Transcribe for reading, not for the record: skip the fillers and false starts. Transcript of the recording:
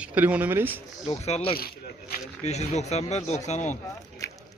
Telefon nomeringiz? 90'lık 591 90 10.